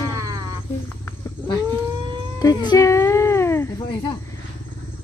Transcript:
Teacher.